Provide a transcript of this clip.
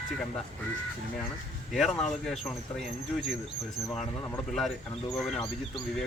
കണ്ട ഒരു സിനിമയാണ്. ഏറെ നാളുകൾക്ക് ശേഷമാണ് ഇത്രയും എൻജോയ് ചെയ്ത് ഒരു സിനിമ കാണുന്നത്. നമ്മുടെ പിള്ളേർ അനന്തഗോപനും അഭിജിത്തും വിവേകും.